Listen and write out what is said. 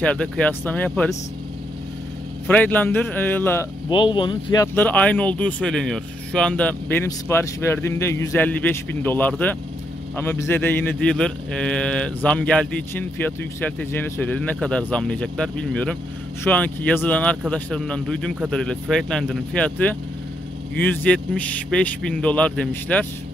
İçeride kıyaslama yaparız. Freightliner ile Volvo'nun fiyatları aynı olduğu söyleniyor. Şu anda benim sipariş verdiğimde 155 bin dolardı. Ama bize de yine dealer zam geldiği için fiyatı yükselteceğini söyledi. Ne kadar zamlayacaklar bilmiyorum. Şu anki yazılan arkadaşlarımdan duyduğum kadarıyla Freightliner'ın fiyatı 175 bin dolar demişler.